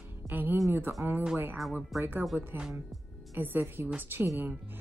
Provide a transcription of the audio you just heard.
And he knew the only way I would break up with him is if he was cheating.